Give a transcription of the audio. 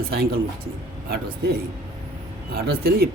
సాయంకాలం కుట్టించింది. ఆర్డర్ వస్తే అవి ఆర్డర్ వస్తేనే.